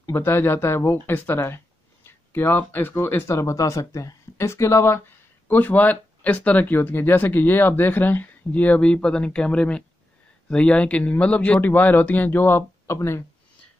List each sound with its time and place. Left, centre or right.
0.0 s speech: left
5.5 s speech: left